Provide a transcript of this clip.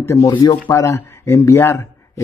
Mordió para enviar.